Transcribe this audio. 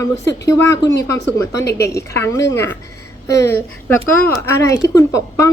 รู้สึกที่ว่าคุณมีความสุขเหมือนตอนเด็ก ๆ อีกครั้งหนึ่งอะเออ แล้วก็อะไรที่คุณปกป้อง